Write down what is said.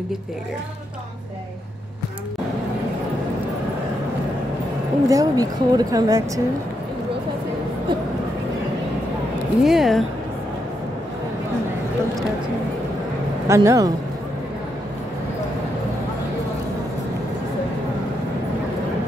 Get there. Ooh, that would be cool to come back to. Yeah. I know.